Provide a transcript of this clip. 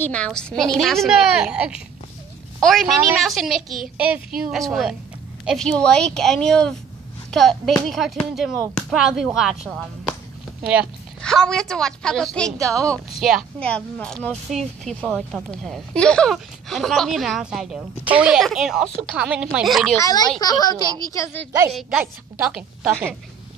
Mouse, Minnie Mouse and Mickey. Or Minnie Mouse and Mickey. If you That's one. If you like any of baby cartoons, then we'll probably watch them. Yeah. Oh, we have to watch Peppa Pig though. Yeah. Yeah, mostly people like Peppa Pig. No. And if I'm being honest, I do. Oh yeah, and also comment if my videos I like Peppa might be too long. Pig because they're big. Guys, I'm talking.